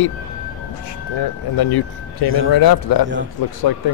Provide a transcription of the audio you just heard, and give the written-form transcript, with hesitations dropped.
And then you came in right after that. And it looks like things.